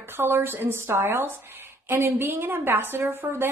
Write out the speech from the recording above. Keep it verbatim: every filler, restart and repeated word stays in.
Colors and styles. And in being an ambassador for them,